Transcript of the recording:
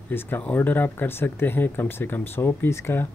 इसका ऑर्डर आप कर सकते हैं कम से कम 100 पीस का।